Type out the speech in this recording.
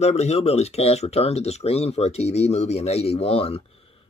Beverly Hillbillies cast returned to the screen for a TV movie in '81.